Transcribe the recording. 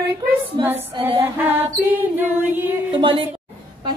Christmas and a Happy New Year. Tumalik.